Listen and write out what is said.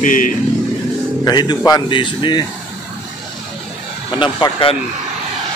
Tapi kehidupan di sini menampakkan.